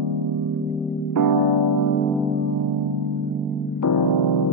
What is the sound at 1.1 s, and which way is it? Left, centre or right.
Music, left.